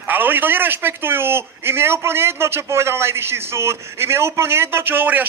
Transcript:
Ale oni to nerešpektujú. Im je úplne jedno, čo povedal Najvyšší súd. Im je úplne jedno, čo hovoria.